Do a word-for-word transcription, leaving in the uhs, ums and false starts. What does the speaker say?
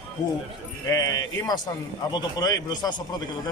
Που ε, ήμασταν από το πρωί μπροστά στο πρώτο και το δεύτερο.